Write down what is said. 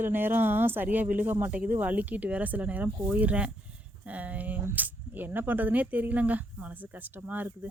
சில நேரம் சரியாக விழுக மாட்டேங்குது, வழுக்கிட்டு வேறு சில நேரம் போயிடுறேன். என்ன பண்ணுறதுனே தெரியலங்க, மனசு கஷ்டமாக இருக்குது.